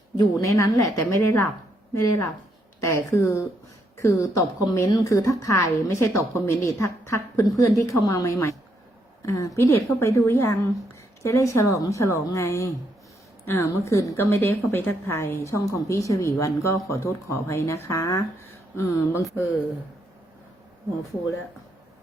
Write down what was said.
อยู่ในนั้นแหละ แต่ไม่ได้หลับ ไม่ได้หลับ แต่คือตอบคอมเมนต์คือทักทายไม่ใช่ตอบคอมเมนต์ดิทักเพื่อนๆที่เข้ามาใหม่ๆพี่เดชเข้าไปดูยัง จะได้ฉลองฉลองไง เมื่อคืนก็ไม่ได้เข้าไปทักทายช่องของพี่ชวีวันก็ขอโทษขออภัยนะคะ บาง หัวฟูแล้ว